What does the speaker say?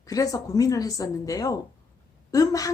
그래서 고민을 했었는데요. 음.